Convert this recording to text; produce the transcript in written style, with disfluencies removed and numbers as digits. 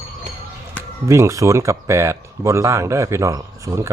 วิ่ง0กับ8บนล่างเด้อพี่น้อง0กับ